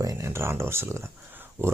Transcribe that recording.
என்று ஆண்டவர் சொல்கிறார். ஒரு